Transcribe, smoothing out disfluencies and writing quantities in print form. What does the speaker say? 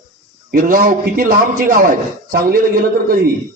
गिरगाव किती लांबची गाव आहेत. सांगलीला गेलं तर कधी.